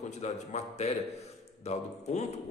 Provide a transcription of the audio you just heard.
Quantidade de matéria, dado ponto.